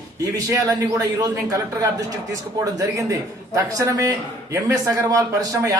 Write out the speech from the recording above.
ఈ విషయాలన్నీ కూడా ఈ రోజు మేము కలెక్టర్ గారి దృష్టికి తీసుకుపోవడం జరిగింది. తక్షణమే ఎంఎస్ అగర్వాల్ పరిశ్రమ.